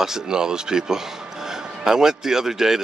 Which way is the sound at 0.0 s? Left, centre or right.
Centre.